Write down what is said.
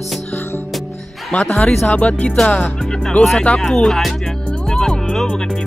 Matahari sahabat kita, gak usah takut. Sahabat lu bukan kita.